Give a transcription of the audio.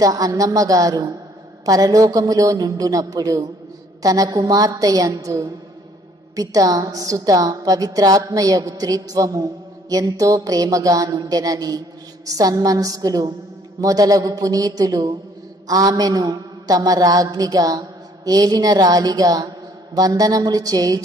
అన్నమ్మగారు పరలోకములో నుండునప్పుడు తన కుమార్తె యందు పిత సుత పవిత్రాత్మయగు త్రిత్వము ఎంతో ప్రేమగా నుండెనని సన్మనస్కులు మొదలగు పునీతులు ఆమెను తమ రాజ్ఞిగా ఏలిన రాలిగా వందనములు చేయు.